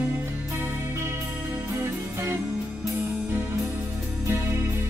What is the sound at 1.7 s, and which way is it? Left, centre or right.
Music, right.